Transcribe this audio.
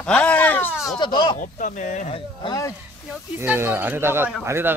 아이, 진짜 너. 없다며. 아이. 예, 비싼 건 안에다가.